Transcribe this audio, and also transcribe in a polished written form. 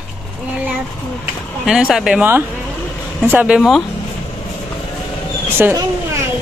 Anong sabi mo? Anong sabi mo? So,